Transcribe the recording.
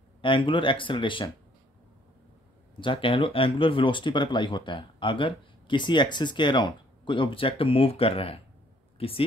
Angular acceleration या कह लो angular velocity पर अप्लाई होता है। अगर किसी एक्सिस के अराउंड कोई ऑब्जेक्ट मूव कर रहा है, किसी।